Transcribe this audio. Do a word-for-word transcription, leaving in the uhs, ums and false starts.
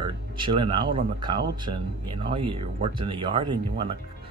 Chilling out on the couch and, you know, you worked in the yard and you want to.